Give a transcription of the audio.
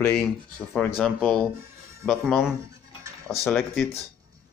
Playing. So for example, Batman, I select it.